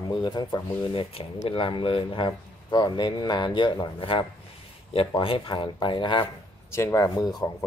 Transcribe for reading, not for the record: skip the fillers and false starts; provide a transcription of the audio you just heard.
มือทั้งฝ่ามือเนี่ยแข็งเป็นลำเลยนะครับ ก็เน้นนานเยอะหน่อยนะครับ อย่าปล่อยให้ผ่านไปนะครับ เช่นว่ามือของคน